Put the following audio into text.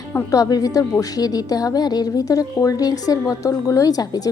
টবের ভিতর বসিয়ে দিতে হবে। আর এর ভিতরে কোল্ড ড্রিঙ্কসের বোতলগুলোই যাবে।